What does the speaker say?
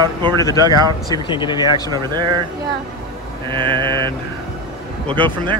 Over to the dugout, see if we can get any action over there. Yeah. And we'll go from there.